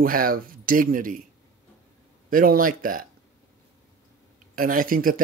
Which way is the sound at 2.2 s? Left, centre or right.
Right.